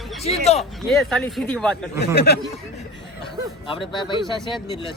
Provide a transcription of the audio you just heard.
સીધો. ये साली सीधी बात करती. આપણે પાસે પૈસા છે જ નહીં એટલે.